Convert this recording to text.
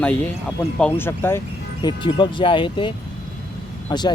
नाही आहे. आपण पाहू शकताय, हे ठिबक जे आहे ते अशा.